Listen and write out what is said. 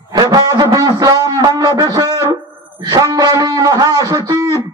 হেফাজতে ইসলাম বাংলাদেশের সংগ্রামী মহাসচিব।